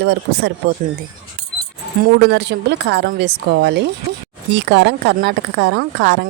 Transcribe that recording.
వరకు సరిపోతుంది. 3.5 చెంబులు కారం వేసుకోవాలి. ఈ కారం కర్ణాటక కారం. కారం.